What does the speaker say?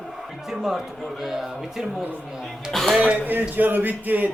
Bitirme artık orada ya. Bitirme oğlum ya. Ve ilk yarı bitti.